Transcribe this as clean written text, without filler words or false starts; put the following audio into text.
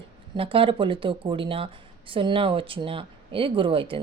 నకారపులతో కూడిన 0 వచ్చిన ఇది గురువు అవుతుంది.